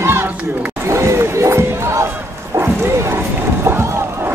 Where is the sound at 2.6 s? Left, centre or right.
Right.